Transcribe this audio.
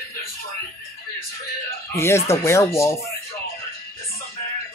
He is the werewolf.